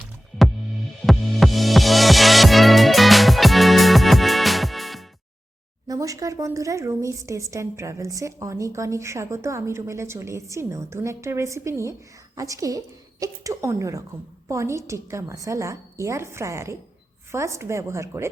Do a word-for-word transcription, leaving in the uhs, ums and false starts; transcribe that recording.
নমস্কার বন্ধুরা, রুমিস test and ট্রাভেলসে অনেক অনেক স্বাগত। আমি রুমেলা চলে এসেছি নতুন একটা রেসিপি নিয়ে। আজকে একটু অন্যরকম পনির টিক্কা মশালা এয়ার ফ্রায়ারে ফার্স্ট ব্যবহার করে।